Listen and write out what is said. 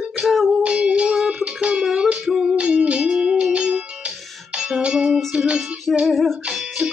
Chaos, un peu comme un bateau. J'avance et je suis fier. C'est